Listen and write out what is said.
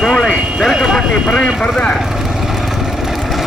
Solai Therkupatti frame brother.